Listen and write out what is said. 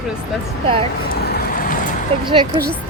Korzystać. Tak. Także korzystajcie.